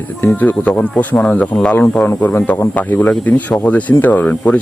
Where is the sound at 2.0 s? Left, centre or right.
Centre.